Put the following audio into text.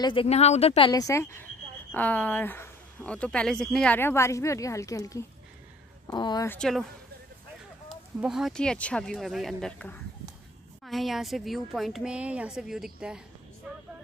Palace देखने, हाँ उधर पैलेस है और तो पैलेस देखने जा रहे हैं। बारिश भी हो रही है हल्की हल्की। और चलो बहुत ही अच्छा व्यू है भाई अंदर का। है यहाँ से व्यू पॉइंट में, यहाँ से व्यू दिखता है।